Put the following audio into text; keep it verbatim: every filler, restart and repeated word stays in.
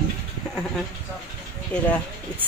Ira, it's